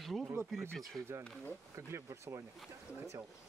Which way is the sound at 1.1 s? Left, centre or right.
Right.